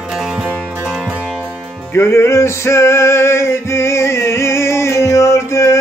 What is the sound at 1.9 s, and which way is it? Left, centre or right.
Music, left.